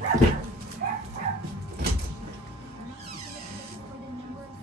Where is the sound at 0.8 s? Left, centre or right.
Right.